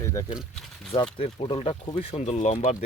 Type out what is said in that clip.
এই দেখেন জাতের পটলটা খুবই সুন্দর লম্বা।